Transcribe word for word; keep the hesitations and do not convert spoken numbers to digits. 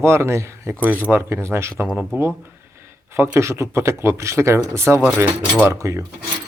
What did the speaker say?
Варений якоюсь зваркою, не знаю, що там воно було. Факт той, що тут потекло. Прийшли, каже, завари зваркою.